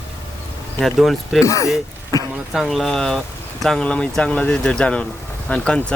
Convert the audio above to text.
ह्या दोन स्प्रेमध्ये आम्हाला चांगला चांगला म्हणजे चांगला रिझल्ट जाणवला आणि कंचा.